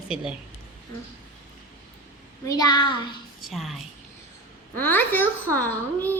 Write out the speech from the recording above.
สิทธิ์เลย ไม่ได้ ใช่ อ๋อซื้อของนี่